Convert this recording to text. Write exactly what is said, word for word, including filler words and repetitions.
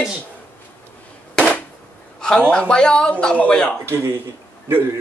Hang nak bayar tak mau bayar? Okey, okey, okey. Duduk dulu.